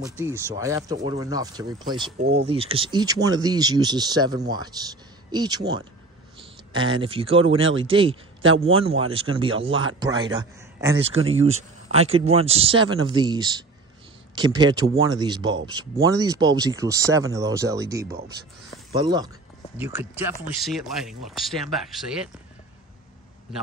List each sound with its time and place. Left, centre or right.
0.2 s speech: centre
2.1 s speech: right
7.6 s speech: right
7.9 s speech: centre